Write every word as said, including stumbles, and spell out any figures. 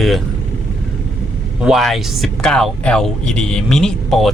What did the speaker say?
คือ วาย สิบเก้า แอล อี ดี Mini Pro.